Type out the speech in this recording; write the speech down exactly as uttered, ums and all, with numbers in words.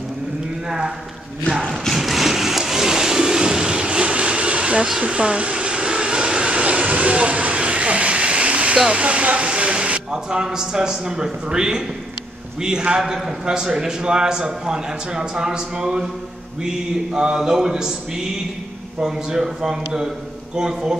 Now, now. That's too far. Go. This is autonomous test number three. We have the compressor initialized upon entering autonomous mode. We uh, lowered the speed from zero, from the going forward.